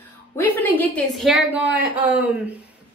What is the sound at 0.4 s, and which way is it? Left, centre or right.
A woman's voice, centre.